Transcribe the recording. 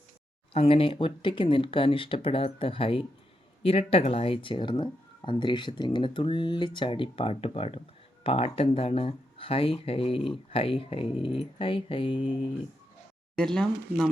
അങ്ങനെ ഒറ്റയ്ക്ക് നിൽക്കാൻ ഇഷ്ടപ്പെടാത്ത ഹൈ ഇരട്ടകളായി ചേർന്ന് അന്തരീക്ഷത്തിൽ ഇങ്ങനെ തുള്ളിച്ചാടി പാട്ട് പാടും. പാട്ടെന്താണ്? High high high high high high. ഇതെല്ലാം.